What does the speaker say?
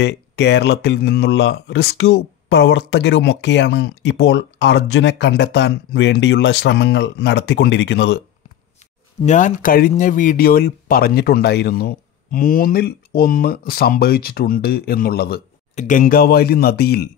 കേരളത്തിൽ നിന്നുള്ള റെസ്ക്യൂ പ്രവർത്തകരുമൊക്കെയാണ് ഇപ്പോൾ അർജുനെ കണ്ടെത്താൻ വേണ്ടിയുള്ള ശ്രമങ്ങൾ നടത്തിക്കൊണ്ടിരിക്കുന്നത്. ഞാൻ കഴിഞ്ഞ വീഡിയോയിൽ പറഞ്ഞിട്ടുണ്ടായിരുന്നു 1/3 സംഭവിച്ചിട്ടുണ്ട് എന്നുള്ളത്. ഗംഗാവാലി നദിയിൽ.